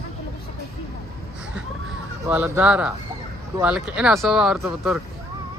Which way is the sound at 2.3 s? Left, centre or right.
Centre.